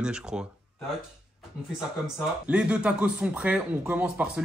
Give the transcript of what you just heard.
Je crois. Tac. On fait ça comme ça. Les deux tacos sont prêts. On commence par celui